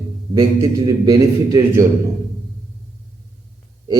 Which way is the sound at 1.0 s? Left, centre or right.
Centre.